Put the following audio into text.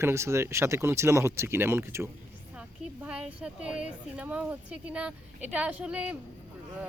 খানের সাথে কোনো সিনেমা হচ্ছে কিনা এমন কিছু? সাকিব ভাইয়ের সাথে সিনেমা হচ্ছে কিনা এটা আসলে।